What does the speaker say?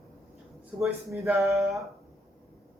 수고했습니다.